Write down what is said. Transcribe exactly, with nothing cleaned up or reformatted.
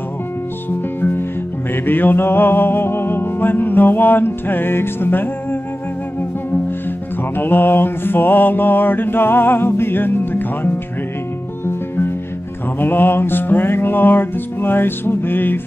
Maybe you'll know when no one takes the mail. Come along, fall, Lord, and I'll be in the country. Come along, spring, Lord, this place will be.